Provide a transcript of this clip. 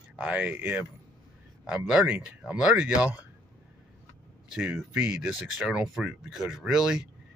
I'm learning, y'all, to feed this external fruit, because really,